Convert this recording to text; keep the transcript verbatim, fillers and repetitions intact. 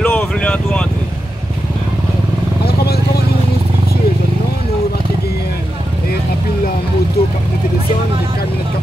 Lè w vle antre, antre. Alors, comment, comment nous, nous structurons zone non? Nous remarquons qu'il y a un pile moto qui monte descendre, des camionnettes.